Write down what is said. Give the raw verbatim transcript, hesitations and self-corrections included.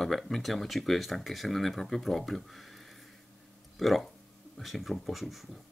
Vabbè, mettiamoci questa, anche se non è proprio proprio, però è sempre un po' sulfuro.